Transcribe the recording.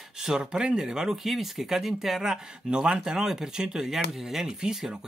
Sorprendere Walukiewicz che cade in terra, 99% degli arbitri italiani fischiano.